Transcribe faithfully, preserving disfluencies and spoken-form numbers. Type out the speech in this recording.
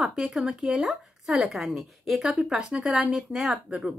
අපේකම කියලා සලකන්නේ. ඒක අපි ප්‍රශ්න කරන්නෙත් නෑ.